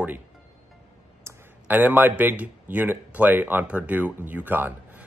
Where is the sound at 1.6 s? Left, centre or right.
Right.